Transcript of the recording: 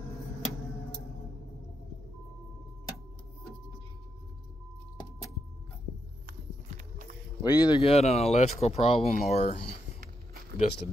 We either got an electrical problem or just a